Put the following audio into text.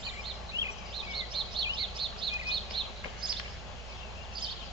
(no speech)